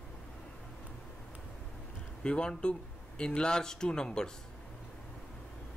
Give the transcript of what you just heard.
We want to enlarge two numbers.